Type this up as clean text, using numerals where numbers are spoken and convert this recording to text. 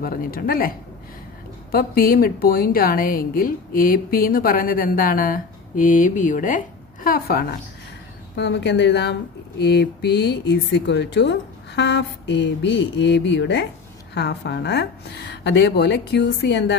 പറഞ്ഞിട്ടുണ്ടല്ലേ? അപ്പോൾ P mid point ആണ് എങ്കിൽ AP എന്ന് പറയുന്നത് എന്താണ്? എ ബിയുടെ ഹാഫാണ്. അപ്പോൾ നമുക്ക് എന്തെഴുതാം? AP is equal to half AB, A ബിയുടെ ഹാഫാണ്. അതേപോലെ QC എന്താണ്?